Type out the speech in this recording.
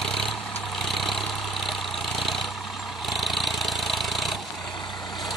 (no speech)